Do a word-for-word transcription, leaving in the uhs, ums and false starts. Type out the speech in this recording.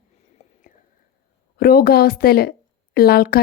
രോഗാവസ്ഥയിൽ ഉള്ള ആൾക്കാർ.